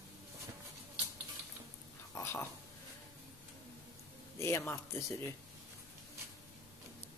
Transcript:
Aha. Det är matte, ser du.